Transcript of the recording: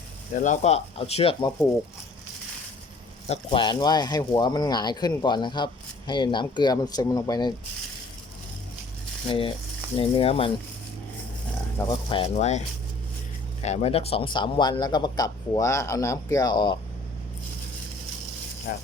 เดี๋ยวเราก็เอาเชือกมาผูก แล้วแขวนไว้ให้หัวมันหงายขึ้นก่อนนะครับ ให้น้ำเกลือมันซึมลงไปในเนื้อมัน เราก็แขวนไว้ แขวนไว้สัก2-3 วันแล้วก็มากลับหัวเอาน้ำเกลือออก